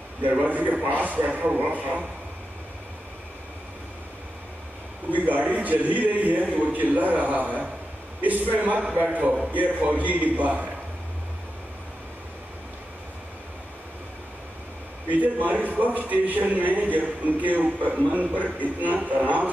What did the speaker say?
दरवाजे के पास बैठा हुआ था, क्योंकि गाड़ी चल ही रही है तो वो चिल्ला रहा है, इसमें मत बैठो, ये फौजी डिब्बा है। Peter Maritzburg station में जब उनके ऊपर मन पर इतना तनाव।